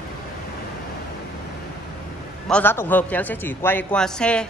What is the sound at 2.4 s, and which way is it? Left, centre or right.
A man's voice, centre.